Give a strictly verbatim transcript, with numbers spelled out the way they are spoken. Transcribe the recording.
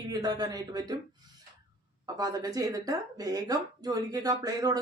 V ഉണ്ടാക്കാനായിട്ട് പറ്റും. അപ്പൊ അതൊക്കെ ചെയ്തിട്ട് വേഗം ജോലിക്കൊക്കെ അപ്ലൈ ചെയ്ത്.